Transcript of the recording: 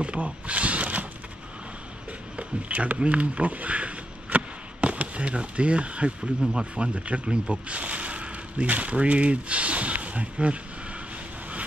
Box. A juggling book. Put that up there. Hopefully we might find the juggling books. These breads are good.